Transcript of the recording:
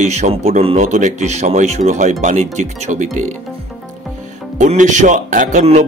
সম্পূর্ণ নতুন একটি সময় শুরু হয় বাণিজ্যিক ছবিতে। 1991।